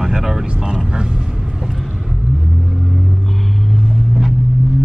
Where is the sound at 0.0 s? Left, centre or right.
Centre.